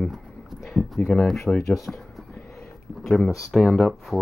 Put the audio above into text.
You can actually just get them to stand up for